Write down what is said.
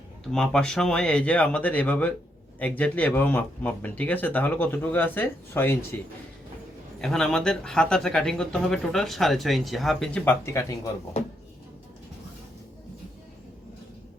তো মাপার সময় এই যে আমাদের এভাবে এক্স্যাক্টলি এভাবে মাপবেন, ঠিক আছে? তাহলে কতটুকু আছে? 6 ইঞ্চি। এখন আমাদের হাতাটা কাটিং করতে হবে টোটাল 6.5 ইঞ্চি, হাফ ইঞ্চি বাড়তি কাটিং করব।